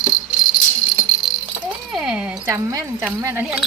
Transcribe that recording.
เอ๊ะจำแม่นจำแม่น อันนี้